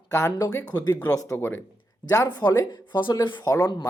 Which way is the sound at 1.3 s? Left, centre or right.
Left.